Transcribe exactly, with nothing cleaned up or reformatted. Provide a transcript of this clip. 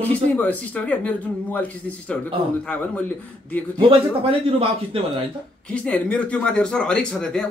खिच्ने भयो सिस्टर क्या, मेरो जुन मोबाइल खिच्ने सिस्टरहरू को हुनु थाहा भएन, मैले दिएको थिएँ। मोबाइल चाहिँ तपाईँले दिनुभयो खिच्ने भनेर होइन त? खिच्ने होइन, मेरो त्यो माथिहरू सर हरेक छ त त्यहाँ।